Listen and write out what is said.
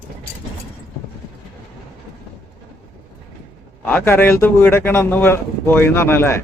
ആ കരയിലത്തെ വീടൊക്കെയാണ് അന്ന് പോയിന്ന് പറഞ്ഞല്ലേ.